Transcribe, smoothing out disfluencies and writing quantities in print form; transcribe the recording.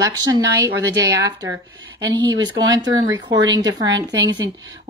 Election night or the day after, and he was going through and recording different things. And